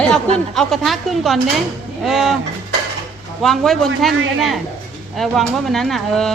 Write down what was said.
เอาขึ้น เอากระทะขึ้นก่อนเนี่ยเออ วางไว้บนแท่นก็ได้เออวางไว้บนนั้นอ่ะเออ